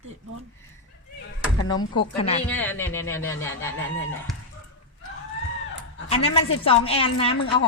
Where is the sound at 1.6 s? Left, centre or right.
Centre.